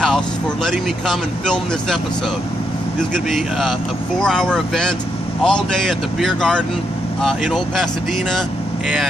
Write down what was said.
House for letting me come and film this episode. This is going to be a 4-hour event all day at the beer garden in Old Pasadena, and